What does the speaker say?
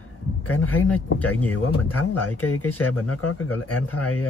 Cái nó thấy nó chạy nhiều quá, mình thắng lại cái xe mình nó có cái gọi là anti.